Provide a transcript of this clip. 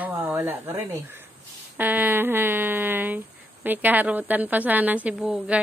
Wala ka rin eh. Ay, may kaharutan pa sana si Bugard.